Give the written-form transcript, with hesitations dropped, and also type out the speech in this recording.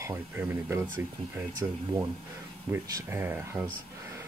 High permeability compared to one which air has.